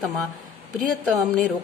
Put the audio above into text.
પ્રિયતમને.